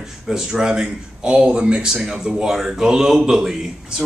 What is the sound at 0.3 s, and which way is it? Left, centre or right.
A man's voice, centre.